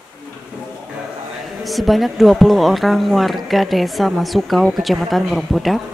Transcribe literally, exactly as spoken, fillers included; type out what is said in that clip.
Sebanyak dua puluh orang warga Desa Masukau, Kecamatan Murung Pudak,